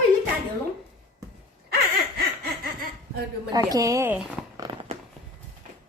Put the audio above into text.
ลิกาเดี๋ยวล้ม อ่ะอ่ะอ่ะอ่ะอ่ะอ่ะเออดูมัน โอเค